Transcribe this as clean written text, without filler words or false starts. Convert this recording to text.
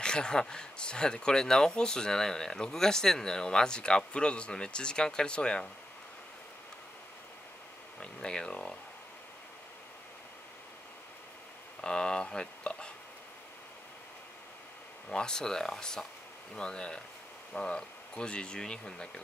ちょっと待って、これ生放送じゃないよね。録画してんだよね。マジか。アップロードするのめっちゃ時間かかりそうやん。まあいいんだけど。あー、腹減った。もう朝だよ、朝。今ね、まだ5時12分だけど。